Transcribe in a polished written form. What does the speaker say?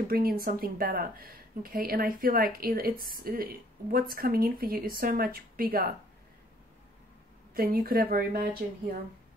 Bring in something better, okay? And I feel like what's coming in for you is so much bigger than you could ever imagine here.